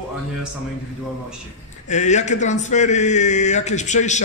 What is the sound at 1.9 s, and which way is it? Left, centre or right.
A man's voice, left.